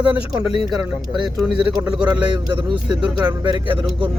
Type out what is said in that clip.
জানিস কন্ট্রোলিং এর কারণে, মানে একটু নিজের কন্ট্রোল করার লাগে যতটুকু সেভ দরকার আমরা ব্রেক এতটুকু করবো।